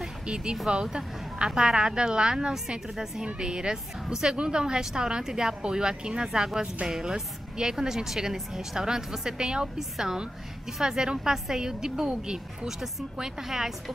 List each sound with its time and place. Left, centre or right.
0.9 s a woman's voice: centre